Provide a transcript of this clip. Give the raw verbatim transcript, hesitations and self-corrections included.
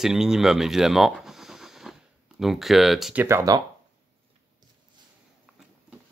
C'est le minimum, évidemment. Donc, euh, ticket perdant.